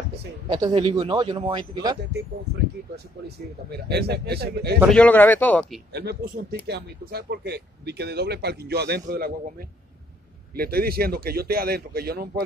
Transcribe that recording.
Sí. Entonces le digo, no, yo no me voy a identificar. No, este tipo es un fresquito, ese policía. Mira, Pero yo lo grabé todo aquí. Él me puso un ticket a mí. ¿Tú sabes por qué? Di que de doble parking, yo adentro de la guagua mía. Le estoy diciendo que yo estoy adentro, que yo no puedo.